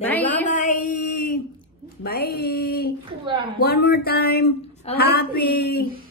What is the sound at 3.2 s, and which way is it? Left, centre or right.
Speech, centre.